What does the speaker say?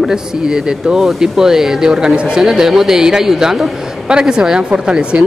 Y de todo tipo de organizaciones debemos de ir ayudando para que se vayan fortaleciendo.